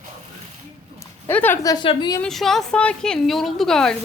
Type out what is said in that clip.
Evet arkadaşlar, Bünyamin şu an sakin. Yoruldu galiba.